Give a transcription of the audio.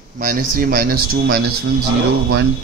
-3 -2 -1 0 1।